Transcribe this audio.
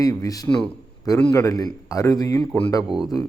விஷ்ணு பெருங்கடலில் அறுதுயில் கொண்டபோது.